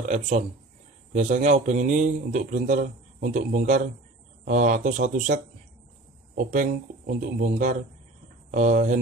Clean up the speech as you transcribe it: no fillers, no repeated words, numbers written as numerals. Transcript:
Epson. Biasanya obeng ini untuk printer untuk membongkar atau satu set obeng untuk membongkar hand.